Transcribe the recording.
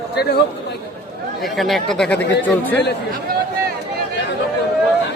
এখানে একটা দেখা দেখি চলছে।